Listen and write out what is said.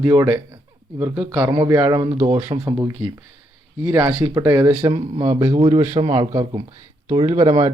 ഇവർക്ക് കർമ്മവ്യാഴം എന്ന ദോഷം സംഭവിക്കുകയും ഈ രാശിയിൽപ്പെട്ട ഏകദേശം ബഹുഭൂരിപക്ഷം ആൾക്കാർക്കും തൊഴിൽപരമായിട്ട്.